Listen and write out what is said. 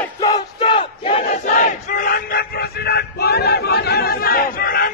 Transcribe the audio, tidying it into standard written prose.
Stop, stop! Genocide! Sri Lankan President! Pardon for genocide! Sri.